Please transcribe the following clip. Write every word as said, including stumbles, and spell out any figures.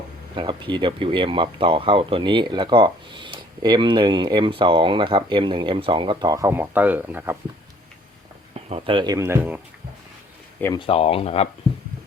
นะครับ PWM มาต่อเข้าตัวนี้แล้วก็ เอ็ม หนึ่ง เอ็ม สอง นะครับ เอ็ม หนึ่ง เอ็ม สอง ก็ต่อเข้ามอเตอร์นะครับ มอเตอร์ เอ็ม หนึ่ง เอ็ม สอง นะครับ